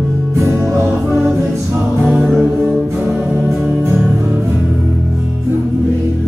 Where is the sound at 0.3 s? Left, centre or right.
Right.